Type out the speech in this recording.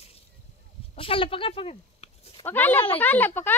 पकड़ ले, पकड़ पकड़। पकड़ ले, पकड़ ले, पकड़।